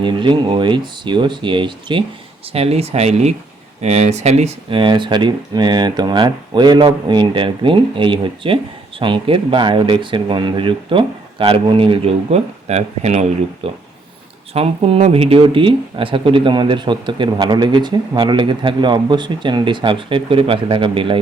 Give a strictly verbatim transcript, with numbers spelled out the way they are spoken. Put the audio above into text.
Ring O H C O C H three salicylic salis sorry তোমার oil of winter green, এই হচ্ছে সংকেত বা আয়োডেক্সের গন্ধযুক্ত কার্বনিল যৌগ, তার ফেনলযুক্ত। সম্পূর্ণ ভিডিওটি আশা করি তোমাদের প্রত্যেকের ভালো লেগেছে। ভালো লেগে থাকলে অবশ্যই চ্যানেলটি সাবস্ক্রাইব করে পাশে থাকা বেল।